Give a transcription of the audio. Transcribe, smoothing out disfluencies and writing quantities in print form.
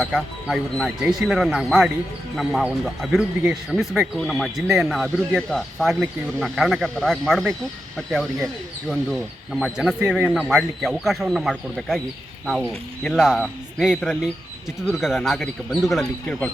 ನಾವು ಇವ್ರನ್ನ ಜಯಶೀಲರನ್ನಾಗಿ ಮಾಡಿ ನಮ್ಮ ಒಂದು ಅಭಿವೃದ್ಧಿಗೆ ಶ್ರಮಿಸಬೇಕು. ನಮ್ಮ ಜಿಲ್ಲೆಯನ್ನು ಅಭಿವೃದ್ಧಿಯತ್ತ ಸಾಗಲಿಕ್ಕೆ ಇವ್ರನ್ನ ಕಾರಣಕರ್ತರಾಗಿ ಮಾಡಬೇಕು ಮತ್ತು ಅವರಿಗೆ ಈ ಒಂದು ನಮ್ಮ ಜನಸೇವೆಯನ್ನು ಮಾಡಲಿಕ್ಕೆ ಅವಕಾಶವನ್ನು ಮಾಡಿಕೊಡ್ಬೇಕಾಗಿ ನಾವು ಎಲ್ಲ ಸ್ನೇಹಿತರಲ್ಲಿ, ಚಿತ್ರದುರ್ಗದ ನಾಗರಿಕ ಬಂಧುಗಳಲ್ಲಿ ಕೇಳ್ಕೊಳ್ತೀವಿ.